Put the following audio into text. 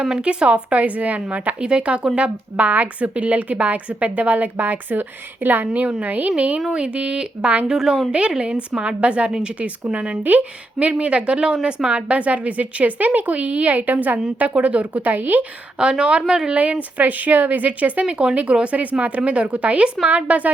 మనకి soft toys అనమాట. ఇవే కాకుండా బ్యాగ్స్, పిల్లలకి బ్యాగ్స్, పెద్దవాళ్ళకి బ్యాగ్స్ ఇలా అన్నీ ఉన్నాయి. నేను ఇది బెంగళూరులో ఉండే రిలయన్స్ స్మార్ట్ బజార్ నుంచి తీసుకున్నానండి. మీరు మీ దగ్గరలో ఉన్న స్మార్ట్ బజార్ విజిట్ చేస్తే మీకు ఈ ఐటమ్స్ అంతా కూడా దొరుకుతాయి. Normal Reliance fresh visit చేస్తే మీకు ఓన్లీ గ్రోసరీస్ మాత్రమే దొరుకుతాయి. స్మార్ట్ బజార్.